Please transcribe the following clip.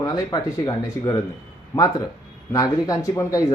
कोणालाही पाठीशी घालण्याची गरज नाही. मात्र नागरिकांची पण काही.